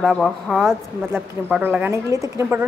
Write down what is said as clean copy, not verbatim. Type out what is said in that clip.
बहुत मतलब cream powder लगाने के लिए। तो क्रीम पाउडर।